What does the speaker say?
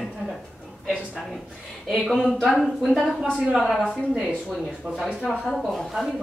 Eso está bien. Cuéntanos cómo ha sido la grabación de Sueños, porque habéis trabajado con Javi.